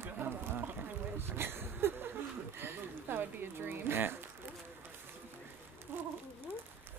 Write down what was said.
Oh, okay. I wish. That would be a dream. Yeah.